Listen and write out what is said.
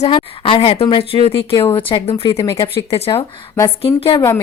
জাহান। আর হ্যাঁ, তোমরা যদি কেউ হচ্ছে একদম ফ্রিতে মেকআপ শিখতে চাও বা স্কিন কেয়ার বা